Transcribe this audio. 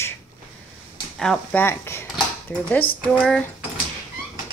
Out back through this door.